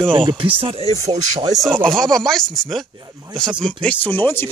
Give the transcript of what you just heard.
Wenn gepisst hat, ey, voll scheiße. Aber meistens, ne? Ja, das hat echt zu 90.